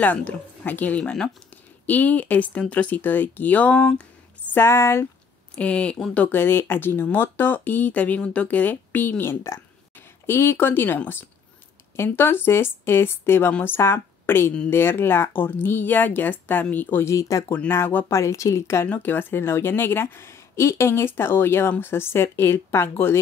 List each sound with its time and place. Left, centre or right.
0.0 s speech: centre
1.9 s speech: left
4.6 s a woman's voice: left
5.6 s speech: centre
9.2 s a woman's voice: left
13.7 s a woman's voice: left
17.1 s speech: left
17.6 s a woman's voice: left
18.9 s a woman's voice: left